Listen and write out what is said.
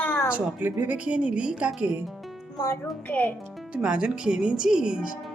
Chocolate ভেবে খেয়ে নিলি? কাকে? মারুকে। তুই মাজন খেয়ে নিয়েছিস?